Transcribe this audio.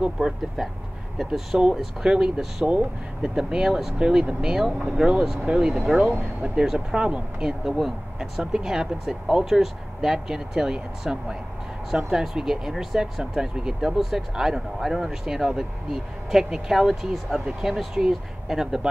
Birth defect. That the soul is clearly the soul, that the male is clearly the male, the girl is clearly the girl, but there's a problem in the womb, and something happens that alters that genitalia in some way. Sometimes we get intersex, sometimes we get double sex. I don't know. I don't understand all the technicalities of the chemistries and of the